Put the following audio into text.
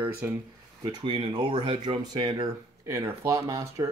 Comparison between an overhead drum sander and our Flatmaster.